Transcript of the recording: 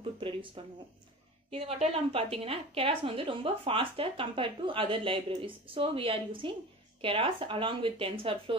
Produce பண்ணுவோம். இது மட்டும் இல்லாமல் பார்த்தீங்கன்னா கெராஸ் வந்து ரொம்ப ஃபாஸ்ட்டாக compared to other libraries. So we are using Keras along with TensorFlow.